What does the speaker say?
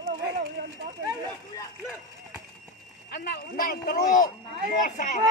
Nal taru.